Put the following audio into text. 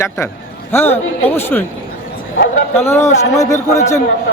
Doctor? হ্যাঁ, অবশ্যই তারা সময় বের করেছেন।